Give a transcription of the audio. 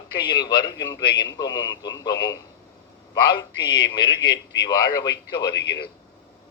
வாழ்க்கையில் வருகின்ற இன்பமும் துன்பமும் வாழ்க்கையை மெருகேற்றி வாழ வைக்க வருகிறது.